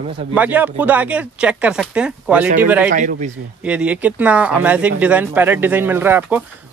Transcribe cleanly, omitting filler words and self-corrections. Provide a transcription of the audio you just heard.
बाकी आप खुद आके चेक कर सकते हैं quality variety. Rupees में। ये दिए कितना amazing design, parrot design मिल रहा है आपको।